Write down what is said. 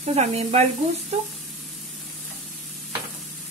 Esto también va al gusto.